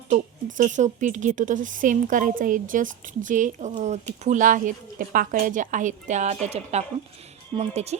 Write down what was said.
तो जसं पीठ घेतो तसं सेम करायचं आहे. जस्ट जे ती फुलं आहेत, त्या पाकळ्या ज्या आहेत त्या त्याच्यात टाकून मग त्याची.